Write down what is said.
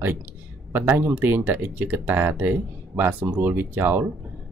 x ប៉ុន្តែខ្ញុំទាញតែ x ជាកតាទេបាទសម្រួលវាចោល។